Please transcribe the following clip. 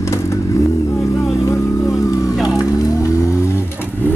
Ciao.